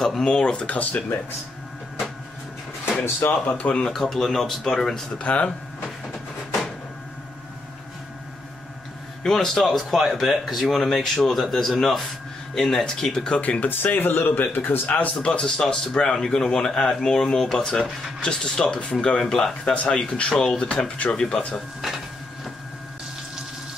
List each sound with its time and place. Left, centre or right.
0.0 s a sound: centre
0.3 s speech: centre
3.0 s speech: left
3.4 s speech: left
3.8 s speech: centre
5.2 s speech: left
9.2 s speech: centre
9.7 s speech: centre
13.4 s speech: left
13.7 s speech: left
15.1 s speech: centre
15.6 s speech: centre
15.9 s speech: centre
21.8 s dishes: centre